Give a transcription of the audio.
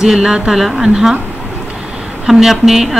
अल्लाह ताला अन्हा। हमने अपने